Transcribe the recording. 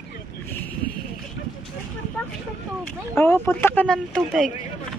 Punta ko sa tubig. Oo, punta ka ng tubig.